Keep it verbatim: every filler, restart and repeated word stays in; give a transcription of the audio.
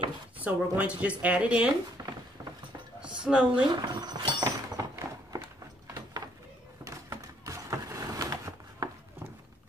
So we're going to just add it in slowly.